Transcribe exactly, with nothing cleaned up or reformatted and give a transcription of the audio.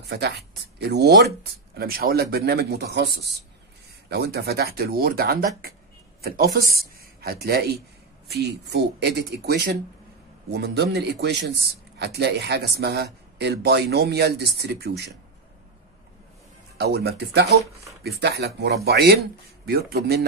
فتحت ال Word، أنا مش هقول لك برنامج متخصص، لو انت فتحت ال Word عندك في ال Office هتلاقي في فوق edit equation، ومن ضمن ال equations هتلاقي حاجة اسمها ال binomial distribution. أول ما بتفتحه بيفتح لك مربعين بيطلب منك.